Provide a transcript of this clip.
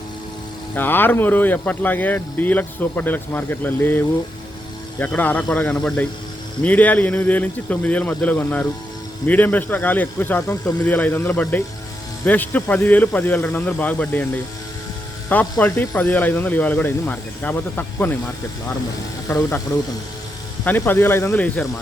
ఆర్మూరు ఎప్పట్లాగే deluxe, super deluxe మార్కెట్లో లేవు. ఎక్కడో అరకొర కనబడ్డాయి. మీడియాలు 8,000 నుంచి 9,000 మధ్యలో కొన్నారు. మీడియం బెస్ట్ రకాలు ఎక్కువ శాతం 9,500 పడ్డాయి. బెస్ట్ 10,000, 10,200 బాగా పడ్డాయండి. టాప్ క్వాలిటీ 10,500 ఇవాళ కూడా అయింది మార్కెట్. కాకపోతే తక్కువ ఉన్నాయి మార్కెట్లో ఆర్మూర్. అక్కడ ఒకటి, అక్కడ ఒకటి ఉంది. కానీ 10,500 వేసారు మార్కెట్.